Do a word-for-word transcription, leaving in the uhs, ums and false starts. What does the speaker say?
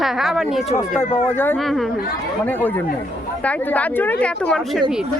হ্যাঁ হ্যাঁ আবার নিয়ে চলে যান। সস্তায় পাওয়া যায়, হুম হুম হুম মানে ওই জন্যই। তাই তো, তার জন্যই তো এত মানুষের ভিড়।